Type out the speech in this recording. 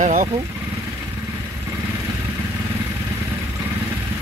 Abajo.